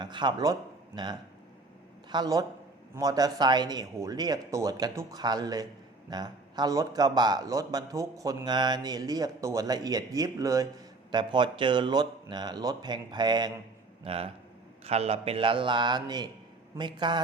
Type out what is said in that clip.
ขับรถนะ ถ้ารถมอเตอร์ไซค์นี่โหเรียกตรวจกันทุกคันเลยนะถ้ารถกระบะรถบรรทุกคนงานนี่เรียกตรวจละเอียดยิบเลย แต่พอเจอรถนะรถแพงๆนะ คันละเป็นล้านๆนี่ไม่กล้า